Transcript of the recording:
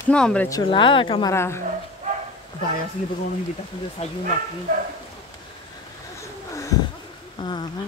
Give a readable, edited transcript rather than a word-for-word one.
No, hombre, chulada, camarada. Vaya, sí, porque nos invitaste un desayuno aquí. Ajá.